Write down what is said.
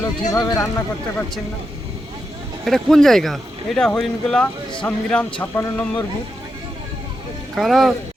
কীভাবে রান্না করতে পারছেন না। এটা কোন জায়গা? এটা হরিণখোলা সামগ্রাম 56 নম্বর বুথ। কারা?